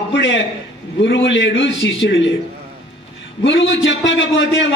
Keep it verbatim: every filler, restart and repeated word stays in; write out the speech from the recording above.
అప్పుడే గురువు లేడు, శిష్యుడు లేడు. గురువు చెప్పకపోతే.